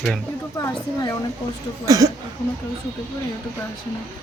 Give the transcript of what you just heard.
ইউটিউবে আসছি ভাই অনেক কষ্ট করে, কখনো কেউ সুখে করে ইউটিউবে আসে না।